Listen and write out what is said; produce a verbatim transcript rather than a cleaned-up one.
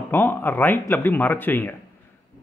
மட்டும் ரைட்டில் அப்படி மறைச்சி வைங்க.